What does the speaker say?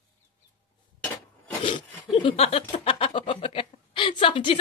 सब्जी।